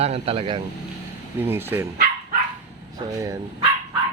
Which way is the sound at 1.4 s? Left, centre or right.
Centre.